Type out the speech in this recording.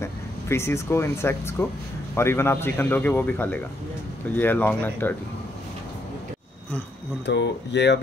Fishes को, insects को, और इवन आप चिकन दोगे वो भी खा लेगा। तो ये है long neck turtle. तो ये अभी।